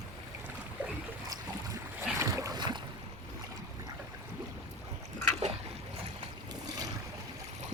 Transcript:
(no speech)